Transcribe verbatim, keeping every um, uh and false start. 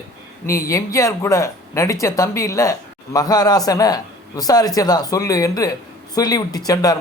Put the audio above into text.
நீ எம்ஜிஆர் கூட நடித்த தம்பி இல்லை, மகாராசனை விசாரிச்சதா சொல்லு என்று சொல்லிவிட்டு சென்றார்.